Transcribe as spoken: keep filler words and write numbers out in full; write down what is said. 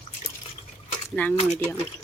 ล้างมือเดียว